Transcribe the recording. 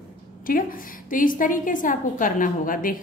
ठीक है। तो इस तरीके से आपको करना होगा। देख।